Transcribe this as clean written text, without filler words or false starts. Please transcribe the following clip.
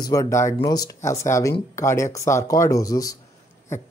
Were diagnosed as having cardiac sarcoidosis, a